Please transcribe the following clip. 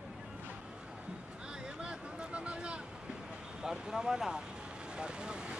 కడుతున్నామన్నా, కడుతున్నాం.